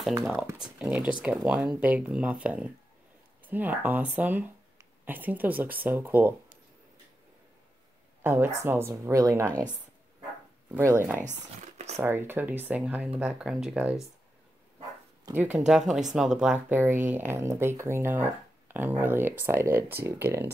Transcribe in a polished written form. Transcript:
Muffinmelt, and you just get one big muffin. Isn't that awesome? I think those look so cool. Oh, it smells really nice. Really nice. Sorry, Cody's saying hi in the background, you guys. You can definitely smell the blackberry and the bakery note. I'm really excited to get into